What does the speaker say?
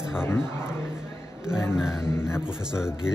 Haben einen Herr Professor Gil.